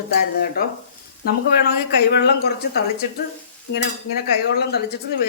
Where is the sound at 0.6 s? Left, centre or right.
Left.